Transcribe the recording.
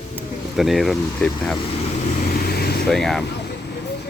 ตัวนี้รุ่นทิปนะครับ สวยงาม